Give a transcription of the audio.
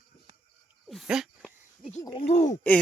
হ্যাঁ? কি গন্ধ!